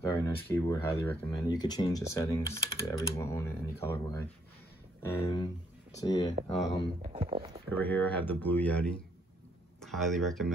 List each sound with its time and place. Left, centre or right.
0.0 s speech: centre
7.0 s speech: right
7.7 s speech: centre